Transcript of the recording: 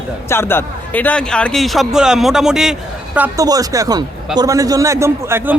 চার দাঁত। এটা আর কি সবগুলো মোটামুটি প্রাপ্তবয়স্ক এখন কোরবানির জন্য একদম একদম।